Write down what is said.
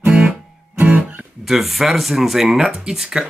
De verzen zijn net iets